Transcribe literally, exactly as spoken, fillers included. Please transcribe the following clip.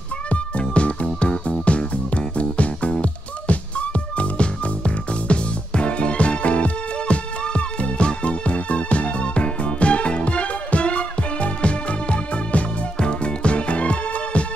(no speech)